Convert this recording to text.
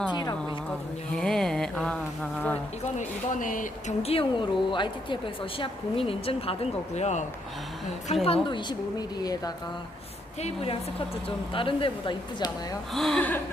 티라고 있거든요. 예. 네. 이거는 이번에 경기용으로 ITTF에서 시합 공인 인증 받은 거고요. 네, 그래요? 상판도 25mm에다가 테이블이랑 스커트 좀 다른 데보다 이쁘지 않아요?